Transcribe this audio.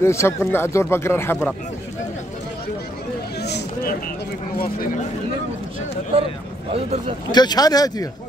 سوق الناظور بقرة الحمراء. شحال هادي؟